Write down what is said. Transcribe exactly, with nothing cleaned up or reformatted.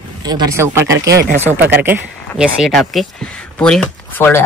उधर से ऊपर करके, इधर से ऊपर करके ये सीट आपकी पूरी फोल्ड।